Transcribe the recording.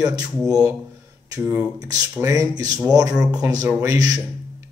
Tour to explain its water conservation.